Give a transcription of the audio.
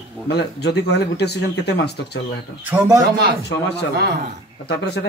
ବୋଇଲେ ଯଦି କହିଲେ ଗୁଟେ ସିଜନ କେତେ ମାସ ତକ୍ ଚାଲବା ହେଟା? 6 ମାସ। 6 ମାସ ଚାଲବା। ହଁ। ତାପରେ ସେଟା।